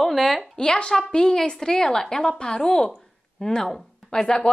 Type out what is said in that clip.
Né? E a chapinha, a estrela, ela parou? Não. Mas agora